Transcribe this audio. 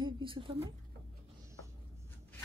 Revista também.